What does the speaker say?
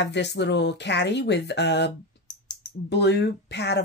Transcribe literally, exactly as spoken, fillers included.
I have this little caddy with a blue pad of